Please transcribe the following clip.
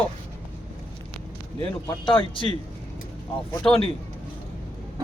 నేను పట్టా ఇచ్చి ఆ ఫోటోని.